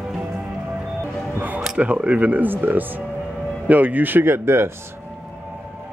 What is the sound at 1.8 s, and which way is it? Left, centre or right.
Speech, right.